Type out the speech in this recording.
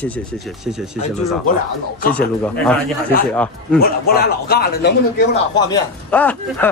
谢谢谢谢谢谢谢谢陆总，我俩老谢谢陆哥啊，谢谢啊，我俩老尬了，能不能给我俩画面啊？